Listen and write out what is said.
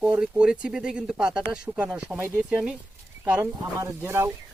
করেছি বেঁধে কিন্তু পাতাটা শুকানোর সময় দিয়েছি আমি, কারণ আমার যারা